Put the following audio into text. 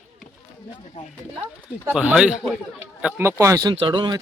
पण हय टकमक पण हयसून चढून.